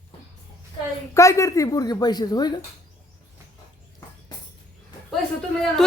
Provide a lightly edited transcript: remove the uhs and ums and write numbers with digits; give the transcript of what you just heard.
काय? काय करते पोरगी पैशाचं, होय का? पैसे तुम्ही देणार.